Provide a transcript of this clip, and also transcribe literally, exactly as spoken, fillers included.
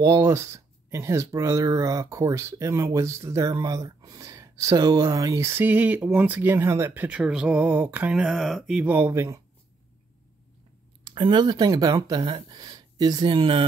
Wallace and his brother, uh, of course, Emma was their mother. So uh, you see once again how that picture is all kind of evolving. Another thing about that is in uh,